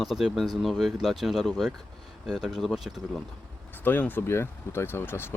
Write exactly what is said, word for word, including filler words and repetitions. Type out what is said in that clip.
Na stacjach benzynowych dla ciężarówek. E, Także zobaczcie, jak to wygląda. Stoją sobie tutaj cały czas w